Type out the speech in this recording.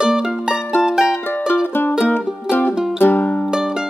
(no speech)